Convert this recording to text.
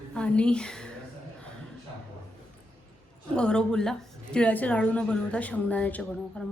आणि गौरव बोलला तिळाचे लाडू न बनवता शेंगदाण्याचे बनव, कारण.